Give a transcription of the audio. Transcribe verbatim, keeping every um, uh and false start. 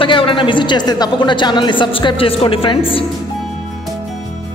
ఎవరైనా విజిట్ చేస్తే తప్పకుండా ఛానల్ని సబ్స్క్రైబ్ చేసుకోండి ఫ్రెండ్స్.